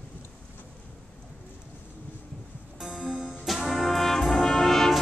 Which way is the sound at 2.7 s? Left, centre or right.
Centre.